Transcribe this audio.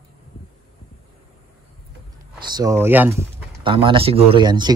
So yan, tama na siguro yan.